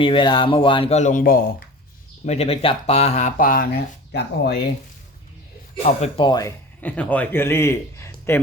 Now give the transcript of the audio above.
มีเวลาเมื่อวานก็ลงบ่อ ไม่ได้ไปจับปลาหาปลานะจับหอย เอาไปปล่อย หอยเชอรี่เต็ม